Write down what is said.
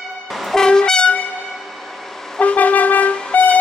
(no speech)